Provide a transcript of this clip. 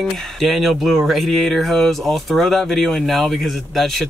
Daniel blew a radiator hose. I'll throw that video in now because that shit's